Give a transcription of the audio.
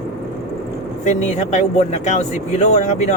เส้นนี้ถ้าไปอุบลนะ90 กิโลนะครับพี่น้อง